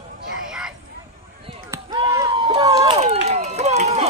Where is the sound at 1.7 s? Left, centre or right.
Centre.